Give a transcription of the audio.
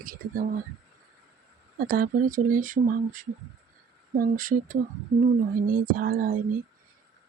খেতে দেওয়ার। আর তারপরে চলে এসো মাংস। মাংস তো নুন হয়নি, ঝাল হয়নি।